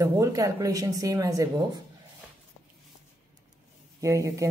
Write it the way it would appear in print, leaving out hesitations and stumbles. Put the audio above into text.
The whole calculation same as above. Here you can